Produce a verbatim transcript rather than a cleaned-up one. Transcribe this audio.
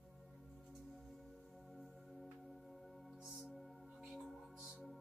Lucky quartz.